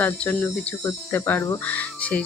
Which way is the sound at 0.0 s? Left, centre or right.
Left.